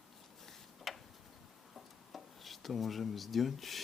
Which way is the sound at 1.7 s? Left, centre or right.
Centre.